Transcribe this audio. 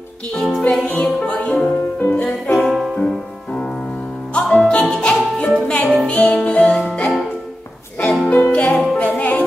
Két fehér hajú öreg, akik együtt megvénültek, lent a kertben egy.